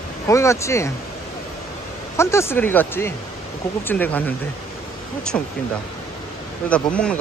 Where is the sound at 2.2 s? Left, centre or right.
Centre.